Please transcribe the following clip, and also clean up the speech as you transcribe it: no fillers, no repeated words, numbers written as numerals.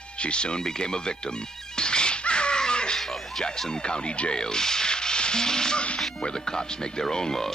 She soon became a victim of Jackson County Jail, where the cops make their own laws.